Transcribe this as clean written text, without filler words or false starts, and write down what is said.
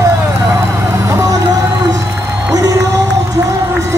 Come on, drivers. We need all drivers.